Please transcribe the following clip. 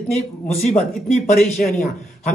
इतनी मुसीबत, इतनी परेशानियां।